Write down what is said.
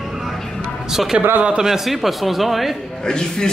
Só quebrado lá também assim, pai? Somzão aí? É difícil.